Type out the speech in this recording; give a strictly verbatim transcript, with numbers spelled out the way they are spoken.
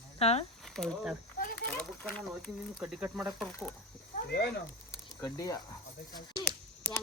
ಹಾ. ಕೊಳ್ತವೆ. ನಾನು ಹೋಗ್ತೀನಿ, ನೀನು ಕಡ್ಡಿ ಕಟ್ ಮಾಡಕ್ ಬರ್ಬೇಕು. ಕಡ್ಡಿಯ.